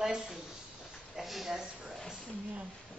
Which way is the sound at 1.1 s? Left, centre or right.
Centre.